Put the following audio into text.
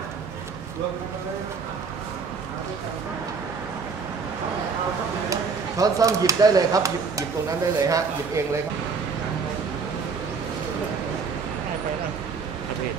ช้อนส้อมหยิบได้เลยครับหยิบตรงนั้นได้เลยฮะหยิบเองเลยครับ